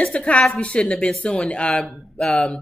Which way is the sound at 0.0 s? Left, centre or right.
Left.